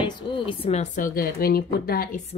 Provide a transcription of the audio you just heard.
Ooh, it smells so good. When you put that, it smells.